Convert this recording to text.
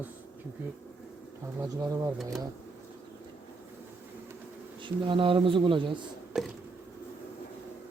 Çünkü tarlacıları var bayağı. Şimdi ana arımızı bulacağız.